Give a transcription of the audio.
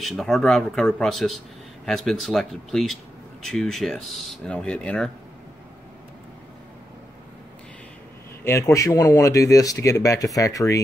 The hard drive recovery process has been selected. Please choose yes. And I'll hit enter. And of course, you want to do this to get it back to factory.